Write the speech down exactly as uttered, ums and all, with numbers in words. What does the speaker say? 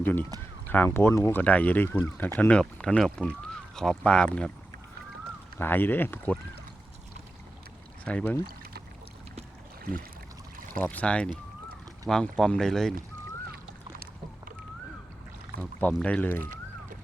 อยู่นี่ข้างโพ้นโอ้ก็ได้อยู่เด้พุ่นทางทะเนิบทะเนิบพุ่นขอปลาพุ่นครับ หลายอยู่เด้ปรากฏ ใส่เบิ้ง นี่ ขอบทรายนี่ วางปอมได้เลยนี่ วางปอมได้เลย